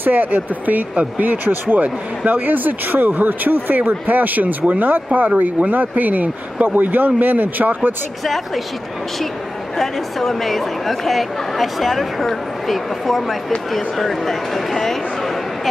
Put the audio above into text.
Sat at the feet of Beatrice Wood. Now, is it true her two favorite passions were not pottery, were not painting, but were young men and chocolates? Exactly. That is so amazing. Okay, I sat at her feet before my 50th birthday, okay?